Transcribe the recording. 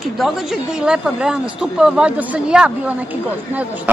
Događaj gde i Lepa Brena nastupala, valjda sam i ja bila neki gost, ne znam šta.